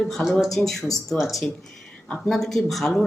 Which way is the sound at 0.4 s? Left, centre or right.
Centre.